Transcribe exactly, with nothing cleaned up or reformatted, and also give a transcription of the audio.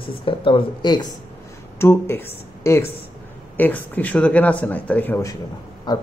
Square তারপর x two x x x কি সুযোগ এখানে আছে নাই তাহলে এখানে বসে গেল। আর।